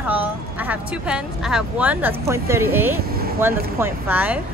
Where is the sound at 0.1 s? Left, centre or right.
Centre.